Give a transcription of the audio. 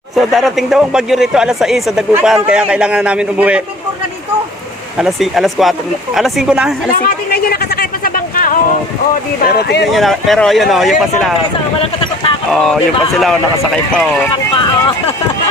So darating daw ang bagyo rito alas 6 sa Dagupan, kaya kailangan na namin umuwi. Na dito. Alas 4, alas 5 na, alas 5. Tingnan nyo, nakasakay pa sa bangka, oh. Oh, di ba? Pero tignan niyo na, pero yun oh, yun pa sila. Walang katakot-takot. Oh, yun pa sila, oh, nakasakay pa oh. Bangka, oh.